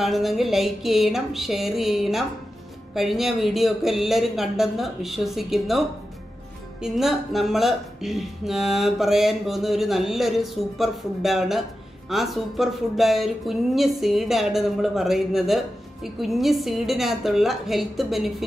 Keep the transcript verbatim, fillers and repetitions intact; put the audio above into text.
കാണുന്നെങ്കിൽ ലൈക്ക് ചെയ്യണം, ഷെയർ ചെയ്യണം. കഴിഞ്ഞ വീഡിയോ ഒക്കെ എല്ലാവരും കണ്ടെന്ന് വിശ്വസിക്കുന്നു. ഇന്ന് നമ്മൾ പറയാൻ പോകുന്ന ഒരു നല്ലൊരു സൂപ്പർ ഫുഡാണ്. ആ സൂപ്പർ ഫുഡായ ഒരു കുഞ്ഞ് സീഡാണ് നമ്മൾ പറയുന്നത്. ഈ കുഞ്ഞ് സീഡിനകത്തുള്ള ഹെൽത്ത് ബെനിഫിറ്റ്.